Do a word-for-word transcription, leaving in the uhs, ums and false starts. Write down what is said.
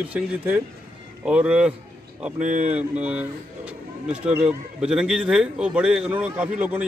सिंह जी थे और अपने मिस्टर बजरंगी जी थे, वो बड़े, उन्होंने काफ़ी लोगों ने।